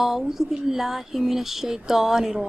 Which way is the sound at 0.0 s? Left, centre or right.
Centre.